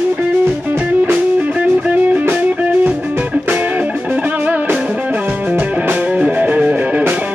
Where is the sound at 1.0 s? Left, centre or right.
Centre.